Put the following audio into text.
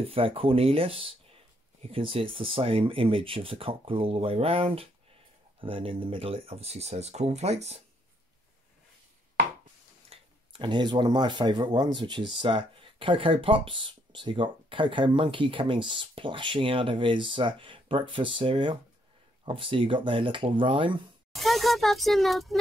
With Cornelius, you can see it's the same image of the cockerel all the way round. And then in the middle it obviously says cornflakes. And here's one of my favourite ones, which is Coco Pops. So you've got Coco Monkey coming splashing out of his breakfast cereal. Obviously you've got their little rhyme. Coco Pops and milk.